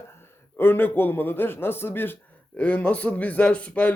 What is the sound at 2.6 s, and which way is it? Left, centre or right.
Speech, centre.